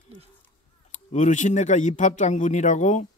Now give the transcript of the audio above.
어르신네가 입합장군이라고.